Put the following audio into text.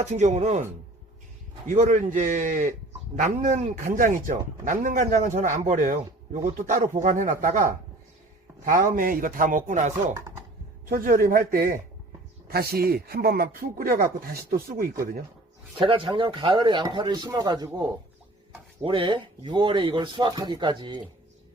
같은 경우는 이거를 이제 남는 간장 있죠. 남는 간장은 저는 안 버려요. 요것도 따로 보관해 놨다가 다음에 이거 다 먹고 나서 초지절임 할 때 다시 한 번만 푹 끓여 갖고 다시 또 쓰고 있거든요. 제가 작년 가을에 양파를 심어 가지고 올해 6월에 이걸 수확하기까지.